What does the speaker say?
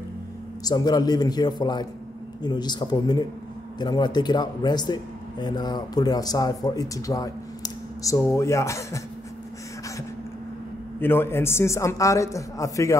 So I'm gonna leave in here for like, you know, just a couple of minutes. Then I'm gonna take it out, rinse it, and put it outside for it to dry. So yeah, you know, and since I'm at it, I figure.